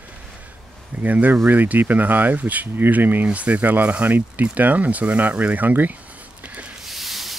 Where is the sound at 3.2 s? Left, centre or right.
Right.